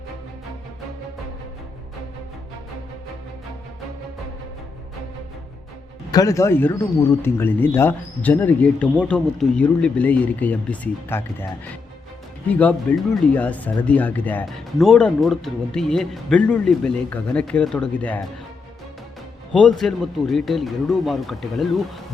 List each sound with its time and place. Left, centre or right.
6.1 s speech: centre
19.5 s speech: centre